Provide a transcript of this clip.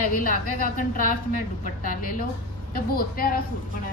Heavy लागेगा, contrast में दुपट्टा ले लो तो बहुत प्यारा सूट बना।